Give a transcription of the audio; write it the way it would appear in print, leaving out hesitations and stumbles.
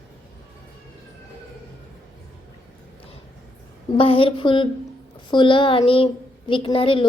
बाहेर फुलं आणि विकणारे लोक.